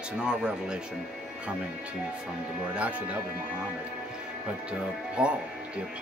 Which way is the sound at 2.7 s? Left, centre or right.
Right.